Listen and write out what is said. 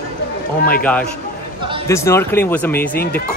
Oh my gosh. The snorkeling was amazing. The